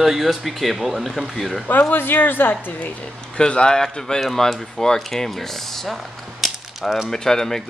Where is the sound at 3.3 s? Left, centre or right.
Centre.